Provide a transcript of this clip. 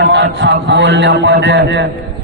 At sa goal ni Pade.